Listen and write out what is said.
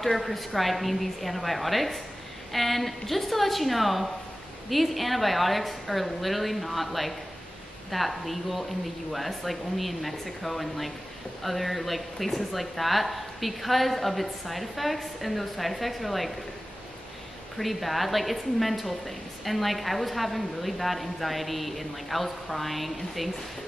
Doctor prescribed me these antibiotics, and just to let you know, these antibiotics are literally not like that legal in the US, like only in Mexico and like other like places like that, because of its side effects, and those side effects are like pretty bad. Like it's mental things, and like I was having really bad anxiety and like I was crying and things.